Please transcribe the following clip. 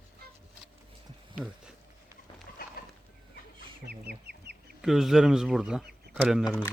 Evet. Şöyle. Gözlerimiz burada. Kalemlerimiz.